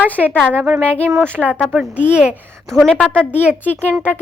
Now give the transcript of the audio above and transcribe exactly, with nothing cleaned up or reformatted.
সেটা, তারপর ম্যাগি মশলা, তারপর দিয়ে ধনে পাতা দিয়ে চিকেনটাকে।